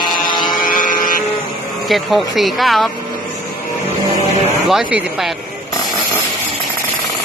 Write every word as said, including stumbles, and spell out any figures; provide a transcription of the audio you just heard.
เจ็ดหกสี่เก้าครับ ร้อยสี่สิบแปด